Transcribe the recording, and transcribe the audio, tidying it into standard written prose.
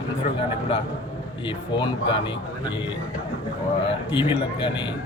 అందరూ కానీ కూడా ఈ ఫోన్ కానీ ఈ టీవీలకు కానీ.